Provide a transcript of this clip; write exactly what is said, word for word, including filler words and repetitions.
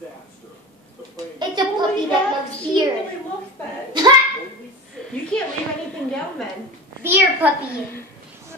It's a puppy that loves beer. She really loves that. You can't leave anything down then. Beer puppy.